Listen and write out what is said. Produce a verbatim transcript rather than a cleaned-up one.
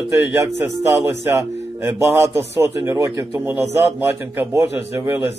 Як це сталося багато сотень років тому назад, Матінка Божа з'явилась.